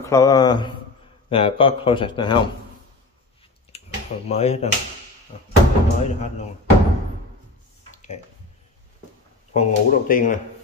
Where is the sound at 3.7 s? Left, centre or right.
Left.